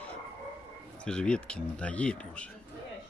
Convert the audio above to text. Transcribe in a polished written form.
Скажи, ветки надоели уже.